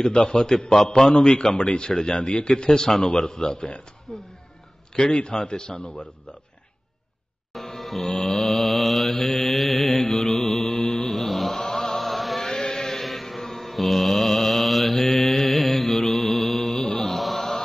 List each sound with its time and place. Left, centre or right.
0.2 s a man's voice: left
1.4 s a man's voice: left
5.3 s a man's voice: left
7.5 s mantra: centre
9.8 s mantra: centre
11.1 s chant: centre
12.4 s chant: centre
13.0 s mantra: centre